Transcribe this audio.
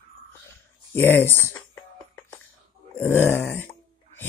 Yes.